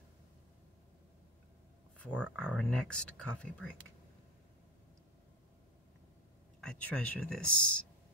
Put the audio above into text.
For our next coffee break. I treasure this.